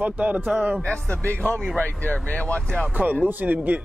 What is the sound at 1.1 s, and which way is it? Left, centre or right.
Speech, left.